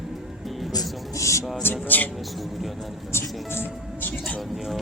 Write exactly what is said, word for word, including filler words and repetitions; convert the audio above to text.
일월성 바다가며 수련한 현생. 선여.